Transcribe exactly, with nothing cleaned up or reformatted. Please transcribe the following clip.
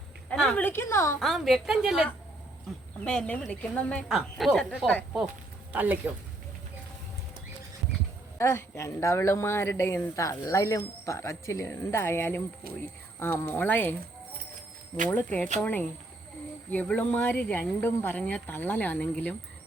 എന്നെ വിളിക്കുന്നോ? ആ, വെക്കം ചെല്ല. അമ്മ എന്നെ വിളിക്കുന്നമ്മേ. ആ, പോ പോ പോ, തള്ളിക്കോ. ആ, രണ്ടവളുമാരുടെയും തള്ളലും പറച്ചിലും എന്തായാലും പോയി. ആ മോളെ, മോള് കേട്ടോണേ, എവളുമാര് രണ്ടും പറഞ്ഞ തള്ളലാണെങ്കിലും.